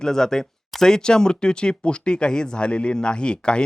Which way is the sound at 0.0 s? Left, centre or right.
Centre.